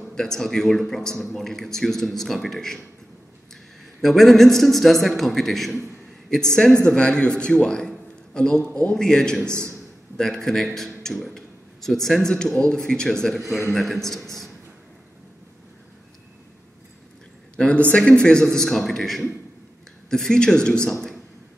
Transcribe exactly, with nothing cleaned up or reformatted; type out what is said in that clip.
That's how the old approximate model gets used in this computation. Now, when an instance does that computation, it sends the value of Q I along all the edges that connect to it. So it sends it to all the features that occur in that instance. Now, in the second phase of this computation, the features do something.